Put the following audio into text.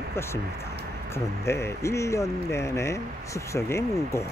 것입니다. 그런데 1년 내내 숲속의 무고.